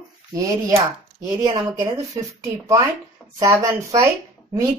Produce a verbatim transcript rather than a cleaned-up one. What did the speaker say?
Area area நமக்கு என்னது? Fifty point seven five meter.